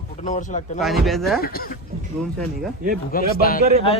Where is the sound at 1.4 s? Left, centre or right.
Left.